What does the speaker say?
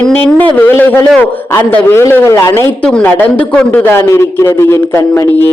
என்னென்ன வேலைகளோ அந்த வேலைகள் அனைத்தும் நடந்து கொண்டுதான் இருக்கிறது என் கண்மணியே.